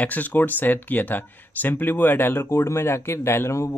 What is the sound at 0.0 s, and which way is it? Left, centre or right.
Speech, left.